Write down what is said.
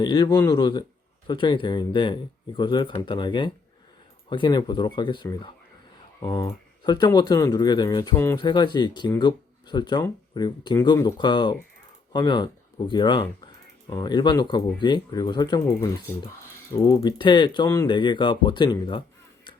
1분으로 설정이 되어 있는데 이것을 간단하게 확인해 보도록 하겠습니다. 설정 버튼을 누르게 되면 총 3가지 긴급 설정, 그리고 긴급 녹화 화면 보기랑 일반 녹화 보기, 그리고 설정 부분이 있습니다. 요 밑에 점 4개가 버튼입니다.